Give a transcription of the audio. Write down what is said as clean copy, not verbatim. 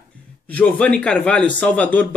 Giovanni Carvalho, Salvador.